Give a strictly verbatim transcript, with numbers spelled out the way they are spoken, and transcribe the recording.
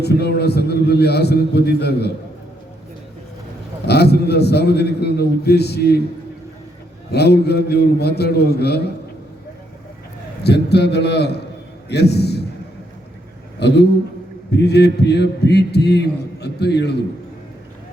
ಚುನಾವಣಾ ಸಂದರ್ಭದಲ್ಲಿ ಹಾಸನಕ್ಕೆ ಬಂದಿದ್ದಾಗ ಹಾಸನದ ಸಾರ್ವಜನಿಕರನ್ನು ಉದ್ದೇಶಿಸಿ ರಾಹುಲ್ ಗಾಂಧಿ ಅವರು ಮಾತಾಡುವಾಗ, ಜನತಾದಳ ಎಸ್ ಅದು ಬಿಜೆಪಿಯ ಬಿ ಟೀಮ್ ಅಂತ ಹೇಳಿದ್ರು.